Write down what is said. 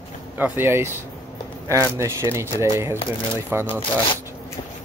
Off the ice. And this shinny today has been really fun those last